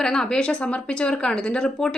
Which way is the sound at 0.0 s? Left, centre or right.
Centre.